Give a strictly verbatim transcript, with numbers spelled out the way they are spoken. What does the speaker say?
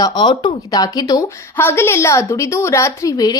Auto ಇದಾಗಿದ್ದು, ಹಗಲೆಲ್ಲ ದುಡಿದು ರಾತ್ರಿ ವೇಳೆ.